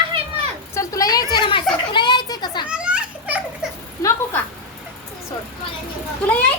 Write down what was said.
चल, तुला यायचंय ना माझ्या? तुला यायचंय का सांग. नको का? सोड. तुला यायचं.